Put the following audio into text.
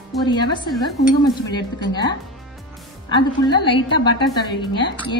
ஒரு ever silver குங்குமச்சிமிழ் எடுத்துக்கோங்க. அதுக்குள்ள லைட்டா பட்டர் தடவிங்க.